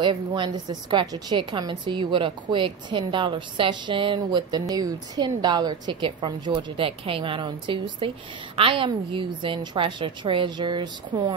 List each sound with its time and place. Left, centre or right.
0.0 s a woman's voice: centre